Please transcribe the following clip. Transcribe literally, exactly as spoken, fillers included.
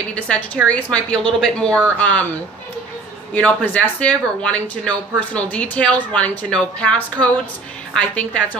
Maybe the Sagittarius might be a little bit more, um, you know, possessive or wanting to know personal details, wanting to know passcodes. I think that's